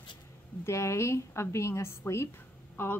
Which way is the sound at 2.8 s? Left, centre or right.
Left.